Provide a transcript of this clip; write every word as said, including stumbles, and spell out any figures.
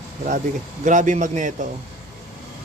Grabe, grabe yung magneto. Oh.